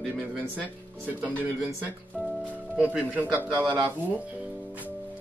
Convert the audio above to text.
2025, septanm 2025. Ponpe, m jwenn kat travay la pou ou.